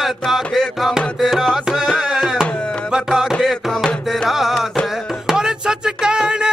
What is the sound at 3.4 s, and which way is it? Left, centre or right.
Music, centre.